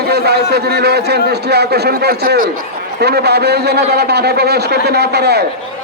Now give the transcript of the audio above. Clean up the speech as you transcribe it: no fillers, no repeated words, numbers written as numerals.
দায়িত্ব যিনি রয়েছেন দৃষ্টি আকর্ষণ করছে, কোনোভাবেই যেন তারা মাঠে প্রবেশ করতে না পারে।